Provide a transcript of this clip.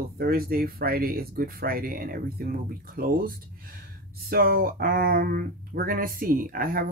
Thursday. Friday is Good Friday and everything will be closed. So we're gonna see. I have a